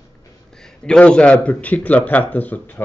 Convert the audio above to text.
You also have particular patterns for